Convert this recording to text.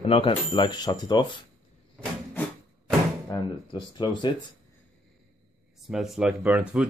And now I can like shut it off and just close it. Smells like burnt wood.